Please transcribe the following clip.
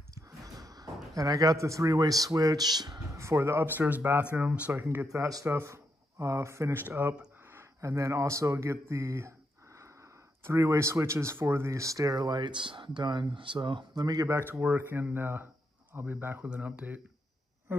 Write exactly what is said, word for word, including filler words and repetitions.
And I got the three-way switch for the upstairs bathroom so I can get that stuff uh, finished up, and then also get the three-way switches for the stair lights done. So let me get back to work, and uh, I'll be back with an update.